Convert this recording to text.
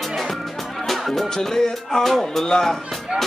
Won't you lay it on the line?